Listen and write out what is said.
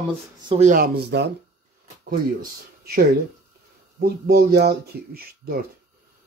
Sıvı yağımızdan koyuyoruz. Şöyle. Bu bol yağ 2, 3, 4.